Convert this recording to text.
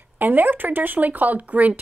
And they're traditionally called grid